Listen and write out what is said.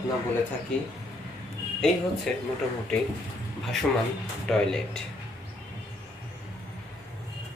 না বলে থাকি। এই হচ্ছে মোটামুটি ভাসমান টয়লেট।